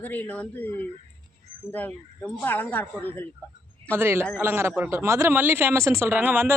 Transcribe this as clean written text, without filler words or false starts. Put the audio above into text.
மதுரையில் வந்து இந்த ரொம்ப அலங்கார பொருள்கள் இப்போ. மதுரையில் அலங்கார பொருட்கள். மதுரை மல்லி ஃபேமஸ்ன்னு சொல்கிறாங்க. வந்த.